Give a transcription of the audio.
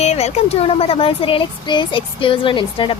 Welcome to நம்ம Tamil serial express exclusive and instant.